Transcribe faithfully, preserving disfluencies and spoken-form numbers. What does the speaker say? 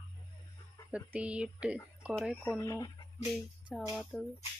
തീയിട്ട് കുറേ കൊന്നു, ദേ ചാവാത്തത്.